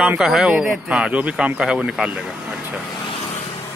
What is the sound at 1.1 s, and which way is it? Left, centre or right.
Speech, centre.